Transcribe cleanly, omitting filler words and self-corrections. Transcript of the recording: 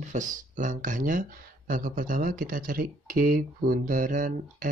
Inverse. Langkahnya, langkah pertama kita cari G bundaran.